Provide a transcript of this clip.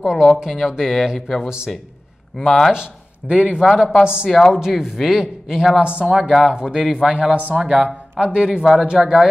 Coloco NLDR para você. Mas derivada parcial de V em relação a H. Vou derivar em relação a H. A derivada de H é